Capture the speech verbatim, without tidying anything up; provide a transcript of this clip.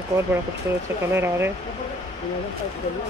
और बड़ा खूबसूरत सा कलर आ रहा है।